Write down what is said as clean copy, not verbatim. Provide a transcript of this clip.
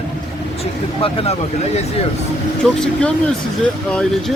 Çıktık bakına bakına geziyoruz. Çok sık görmüyoruz sizi ailece.